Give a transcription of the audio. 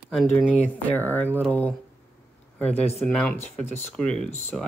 Underneath there are little, or there's the mounts for the screws. So